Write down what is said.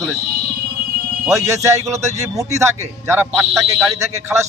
তুলেছি। ওই জেসিআইগুলোতে যে মুটি থাকে, যারা পাটটাকে গাড়ি থেকে খালাস।